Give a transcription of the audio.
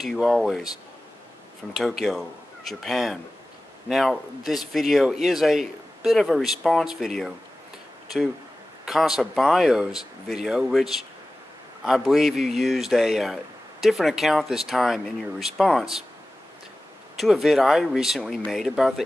To you always from Tokyo, Japan. Now, this video is a bit of a response video to Casabio's video, which I believe you used a different account this time in your response to a vid I recently made about the